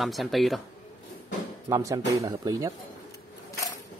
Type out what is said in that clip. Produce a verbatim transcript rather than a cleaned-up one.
năm xăng ti mét thôi, năm xăng ti mét là hợp lý nhất.